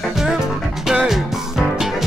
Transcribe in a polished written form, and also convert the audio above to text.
Hey.